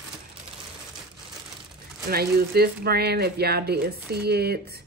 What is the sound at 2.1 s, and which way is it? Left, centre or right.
Speech, right.